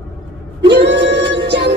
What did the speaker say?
Những.